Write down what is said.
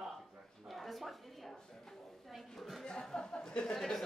This one? Thank you.